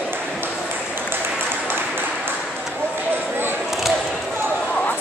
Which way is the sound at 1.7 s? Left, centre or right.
Right.